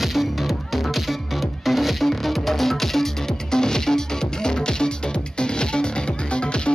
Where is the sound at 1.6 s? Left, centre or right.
Centre.